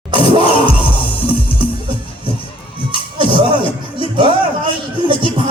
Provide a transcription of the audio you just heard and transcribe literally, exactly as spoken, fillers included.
ไอ้ เออ ไอ้จิ๊บ